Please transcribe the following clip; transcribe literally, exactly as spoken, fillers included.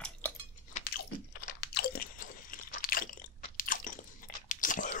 (no speech)